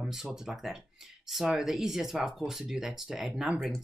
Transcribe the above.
sorted like that. So the easiest way, of course, to do that is to add numbering.